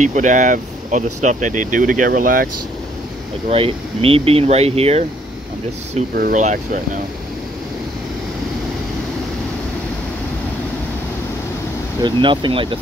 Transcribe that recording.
People that have other stuff that they do to get relaxed. Like right, me being right here, I'm just super relaxed right now. There's nothing like the